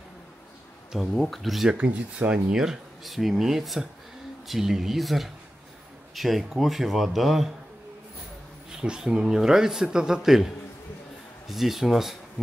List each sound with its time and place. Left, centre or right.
1.1 s speech: centre
1.7 s speech: right
2.5 s speech: centre
8.7 s a man's voice: centre